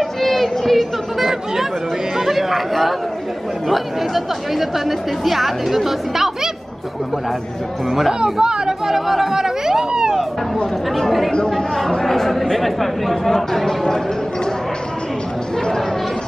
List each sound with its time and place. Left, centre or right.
0.0 s a sound: centre
2.1 s speech: centre
8.1 s speech: right
8.8 s speech: centre
11.1 s speech: centre